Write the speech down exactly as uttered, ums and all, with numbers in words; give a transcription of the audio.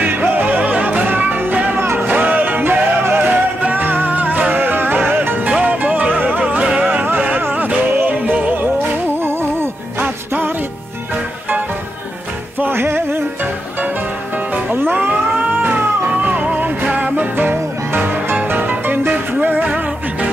Oh, but I'll never, never turn back no more. No more. Oh, I started for heaven a long time ago. In this world.